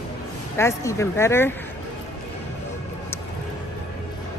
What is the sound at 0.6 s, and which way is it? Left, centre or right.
Speech, centre.